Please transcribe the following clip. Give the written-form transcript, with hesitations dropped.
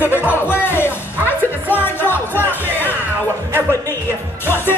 Away. I to the C Wind your clapping. Now, ebony. What's